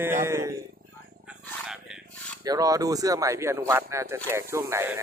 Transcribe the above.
เดี๋ยวรอดูเสื้อใหม่พี่อนุวัฒน์นะจะแจกช่วงไหนนะ